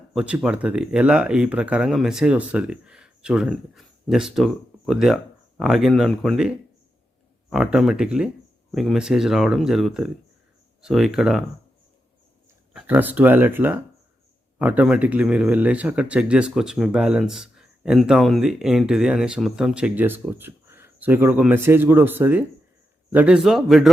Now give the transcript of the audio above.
వచ్చి పడుతుంది. ఎలా? ఈ ప్రకారంగా మెసేజ్ వస్తుంది చూడండి. జస్ట్ కొద్దిగా ఆగింది అనుకోండి, ఆటోమేటిక్లీ మీకు మెసేజ్ రావడం జరుగుతుంది. సో ఇక్కడ ట్రస్ట్ వ్యాలెట్లో ఆటోమేటిక్లీ మీరు వెళ్ళేసి అక్కడ చెక్ చేసుకోవచ్చు, మీ బ్యాలెన్స్ ఎంత ఉంది, ఏంటిది అనేసి మొత్తం చెక్ చేసుకోవచ్చు. సో ఇక్కడ ఒక మెసేజ్ కూడా వస్తుంది, that is the withdraw.